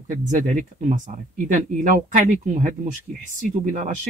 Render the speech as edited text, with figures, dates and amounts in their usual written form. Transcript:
وكتزاد عليك المصاريف. إذا الا وقع لكم هذا المشكل، حسيتوا بلا.